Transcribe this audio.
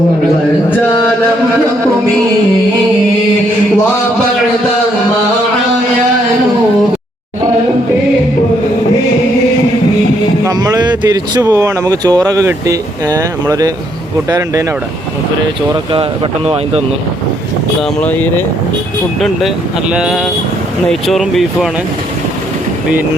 ضجى لم يقم وبعد ما عاينوا. നമ്മൾ തിരിച്ചു പോവാണ്. നമുക്ക് ചോറൊക്കെ കിട്ടി. നമ്മളൊരു കൂട്ടുകാരുണ്ടേനെ അവിടെ, നമുക്കൊരു ചോറൊക്കെ പെട്ടെന്ന് വാങ്ങി തന്നു. നമ്മൾ ഈ ഒരു ഫുഡുണ്ട്, നല്ല നെയ്ച്ചോറും ബീഫുമാണ്. പിന്നെ.